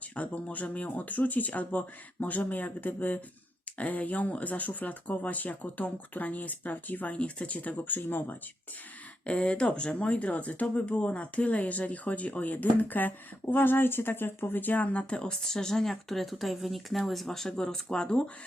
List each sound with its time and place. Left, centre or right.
0.2 s speech: left
7.8 s speech: left
9.2 s speech: centre
15.1 s speech: centre